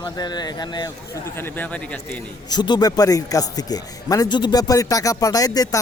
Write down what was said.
আমাদের এখানে শুধু খালি ব্যাপারীর কাছ থেকে নেই। শুধু ব্যাপারীর কাছ থেকে, মানে যদি ব্যাপারী টাকা পাঠায় দেয়।